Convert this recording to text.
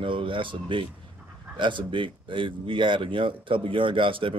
That's a big. We got a couple young guys stepping.